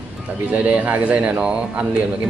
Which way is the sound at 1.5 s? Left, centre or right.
Centre.